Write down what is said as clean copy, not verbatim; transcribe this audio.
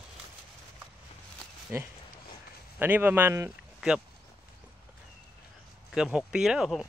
นี่ อันนี้ประมาณเกือบ 6 ปีแล้วผม